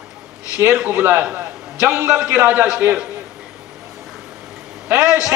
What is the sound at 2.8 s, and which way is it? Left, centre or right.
Speech, right.